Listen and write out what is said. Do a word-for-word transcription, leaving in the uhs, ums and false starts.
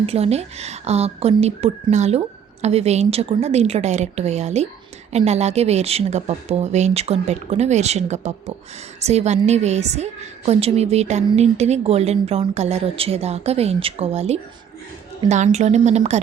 దీంట్లోనే కొన్ని పుట్నాలు అవి వేయించకుండా దీంట్లో డైరెక్ట్ వేయాలి. అండ్ అలాగే వేరుశనగ పప్పు, వేయించుకొని పెట్టుకున్న వేరుశనగ పప్పు. సో ఇవన్నీ వేసి కొంచెం వీటన్నింటిని golden brown colour వచ్చేదాకా వేయించుకోవాలి. దాంట్లోనే మనం.